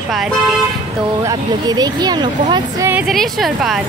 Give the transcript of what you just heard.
Park के। तो आप लोग ये देखिए, हम लोग पहुंच रहे हैं जलेश्वर पार्क।